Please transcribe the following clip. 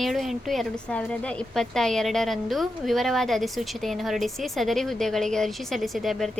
7/8/2022ರಂದು ವಿವರವಾದ ಅಧಿಸೂಚನೆಯನ್ನು ಹೊರಡಿಸಿ, ಸದರಿ ಹುದ್ದೆಗಳಿಗೆ ಅರ್ಜಿ ಸಲ್ಲಿಸಿದ ಅಭ್ಯರ್ಥಿ.